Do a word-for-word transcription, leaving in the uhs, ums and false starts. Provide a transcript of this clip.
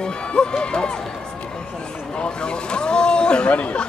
They're running it.